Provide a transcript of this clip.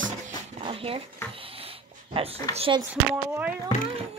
Out here. I should shed some more light on it.